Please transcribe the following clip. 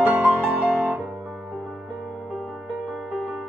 (no speech)